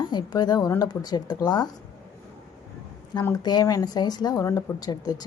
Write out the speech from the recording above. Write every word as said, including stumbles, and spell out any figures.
இப்போ இதை உருண்டை பிடிச்சி எடுத்துக்கலாம். நமக்கு தேவையான சைஸில் உருண்டை பிடிச்சி எடுத்து வச்சு.